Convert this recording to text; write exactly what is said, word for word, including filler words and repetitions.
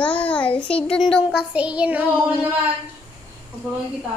Si Dundong kasi yun ang No, wala naman. Pagpulungin kita.